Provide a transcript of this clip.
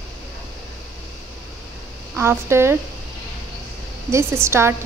After this, start